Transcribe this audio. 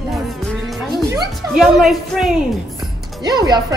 That's really You're my friend. Yeah, we are friends.